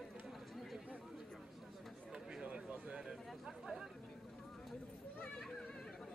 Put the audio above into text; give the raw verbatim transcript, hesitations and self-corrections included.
Stopy, hele, bazénem.